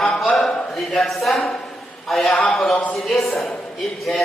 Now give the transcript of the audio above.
पर रिडक्शन और यहाँ पर ऑक्सीडेशन।